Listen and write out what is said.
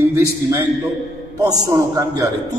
Investimento possono cambiare.